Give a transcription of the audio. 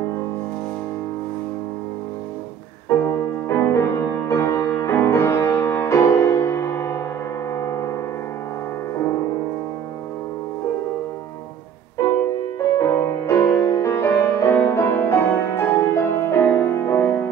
(no speech)